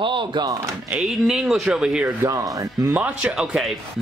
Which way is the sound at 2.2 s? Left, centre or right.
Right.